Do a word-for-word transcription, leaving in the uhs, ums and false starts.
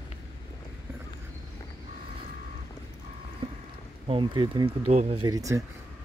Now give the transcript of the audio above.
M-am împrietenit cu două veverițe.